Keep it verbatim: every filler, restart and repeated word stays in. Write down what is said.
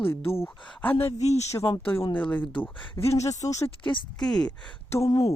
Дух. А навіщо вам той унилий дух? Він же сушить кістки. Тому.